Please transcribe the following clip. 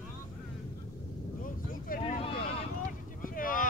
Super piłka!